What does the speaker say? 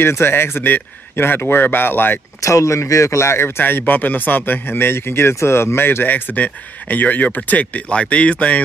Get into an accident, you don't have to worry about like totaling the vehicle out every time you bump into something, and then you can get into a major accident and you're protected. Like these things.